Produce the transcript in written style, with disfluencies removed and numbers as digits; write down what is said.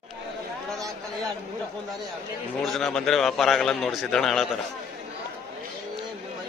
ಮೂರು ಜನ ಬಂದ್ರೆ ವ್ಯಾಪಾರ ಆಗಲ್ಲ ಅಂತ ನೋಡಿ ಸಿದ್ದಣ್ಣ ಹೇಳತ್ತಾರ.